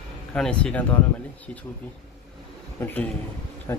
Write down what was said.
ခဏနေဆေးခန်းသွားတော့မယ်လေရေချိုးပြီးမလီ။